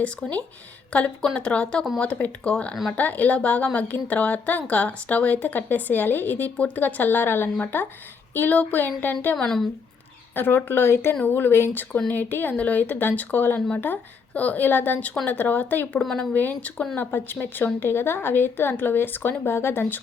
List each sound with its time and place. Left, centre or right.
0.0 s speech: centre
9.3 s speech: centre
10.3 s speech: left